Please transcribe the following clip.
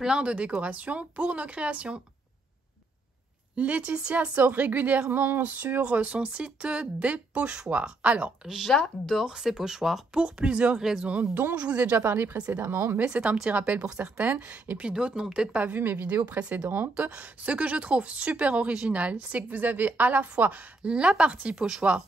Plein de décorations pour nos créations. Laetitia sort régulièrement sur son site des pochoirs. Alors, j'adore ces pochoirs pour plusieurs raisons dont je vous ai déjà parlé précédemment, mais c'est un petit rappel pour certaines et puis d'autres n'ont peut-être pas vu mes vidéos précédentes. Ce que je trouve super original, c'est que vous avez à la fois la partie pochoir.